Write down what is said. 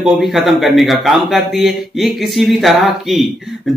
को भी खत्म करने का काम करती है। ये किसी भी तरह की